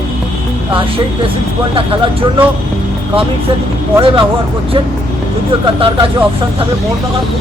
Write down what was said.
আর সেই প্রেসিং বলটা খেলার জন্য কামিন্সকে তিনি পরে ব্যবহার করছেন, যদিও তার কাছে অপশান থাকবে। মোহনবাগান খুব।